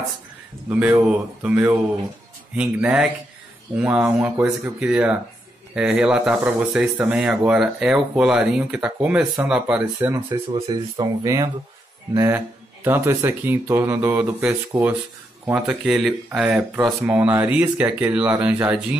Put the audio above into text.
Do meu ringneck. Uma coisa que eu queria relatar para vocês também agora é o colarinho que está começando a aparecer. Não sei se vocês estão vendo, né? Tanto esse aqui em torno do pescoço, quanto aquele próximo ao nariz, que é aquele laranjadinho.